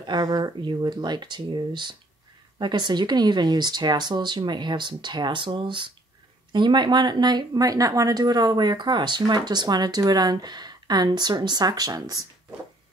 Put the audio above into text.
Whatever you would like to use. Like I said, you can even use tassels. You might have some tassels, and you might not want to do it all the way across. You might just want to do it on certain sections.